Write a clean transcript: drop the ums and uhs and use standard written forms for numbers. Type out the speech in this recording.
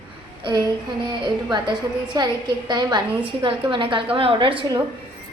এইখানে একটু বাতাসা দিয়েছি। আর এই কেকটা আমি বানিয়েছি কালকে, মানে কালকে আমার অর্ডার ছিল।